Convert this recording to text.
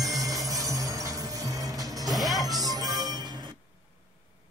Yes!